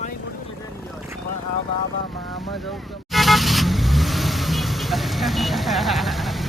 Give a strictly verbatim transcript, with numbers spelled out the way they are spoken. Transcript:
આ બાબા આમાં જવું.